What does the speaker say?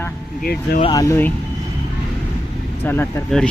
Gate जवळ आलोय. चला तर.